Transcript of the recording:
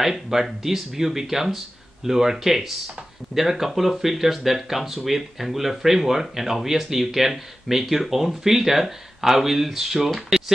But this view becomes lowercase. There are a couple of filters that comes with Angular framework, and obviously you can make your own filter. I will show.